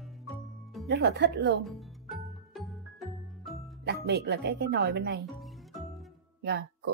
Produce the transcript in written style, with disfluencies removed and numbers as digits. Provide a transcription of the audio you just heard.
Rất là thích luôn. Đặc biệt là cái nồi bên này. Rồi.